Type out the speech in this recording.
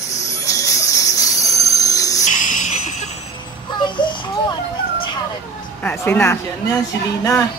I'm born with talent. Ah, sina. Si ano yan, si Lina.